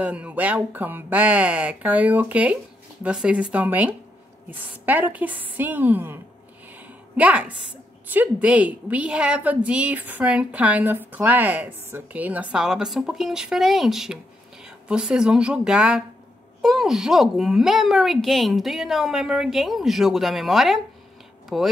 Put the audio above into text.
Welcome back. Are you okay? Vocês estão bem? Espero que sim. Guys, today we have a different kind of class, ok? Nossa aula vai ser um pouquinho diferente. Vocês vão jogar um jogo, um memory game. Do you know memory game? Jogo da memória?